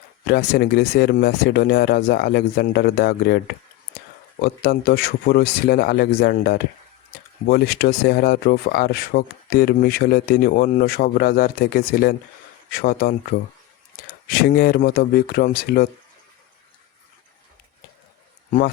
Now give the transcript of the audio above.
প্রাচীন গ্রিসের ম্যাসিডোনিয়ার রাজা Alexander the great. অত্যন্ত সুপুরুষ ছিলেন আলেকজান্ডার। বলিষ্ঠ চেহারার রূপ আর শক্তির মিশলে তিনি অন্য সব রাজার থেকে ছিলেন স্বতন্ত্র। সিংহের মতো বিক্রম ছিল।